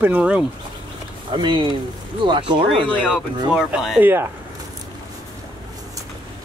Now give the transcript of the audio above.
Open room. I mean, there's a lot going on in that Extremely open room. Floor plan. Yeah.